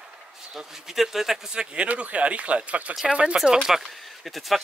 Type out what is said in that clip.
Víte, to je tak prostě tak jednoduché a rychlé. Cvak, cvak, cvak, cvak, cvak, cvak, cvak. Víte, cvak.